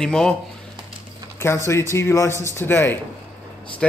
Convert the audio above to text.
Anymore. Cancel your TV license today. Stay.